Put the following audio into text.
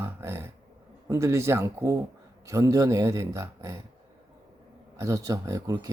예. 흔들리지 않고 견뎌내야 된다. 예. 아셨죠? 예, 그렇게.